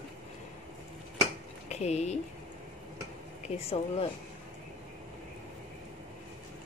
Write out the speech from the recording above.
OK，熟了。